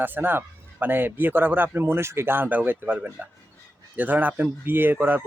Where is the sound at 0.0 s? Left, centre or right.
Right.